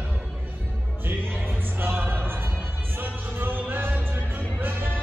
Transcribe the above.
Stars, such a romantic.